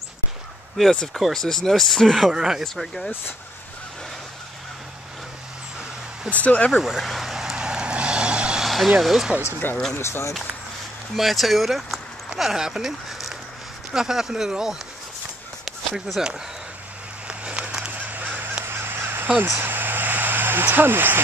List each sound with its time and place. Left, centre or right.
0.9 s speech: centre
2.3 s speech: centre
2.6 s speech: centre
6.3 s speech: left
6.8 s vehicle: centre
8.6 s speech: centre
9.6 s speech: left
11.1 s speech: centre
15.6 s a sound: centre
17.3 s a sound: centre
17.9 s goose: right
18.7 s goose: right
19.6 s vehicle: right